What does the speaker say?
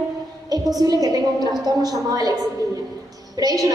Es posible que tenga un trastorno llamado alexitimia, pero ahí yo no.